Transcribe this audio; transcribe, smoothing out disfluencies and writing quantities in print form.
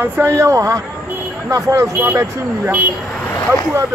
Ansa yɛ wɔ ha na forestfoɔ abɛte nnua agu ha.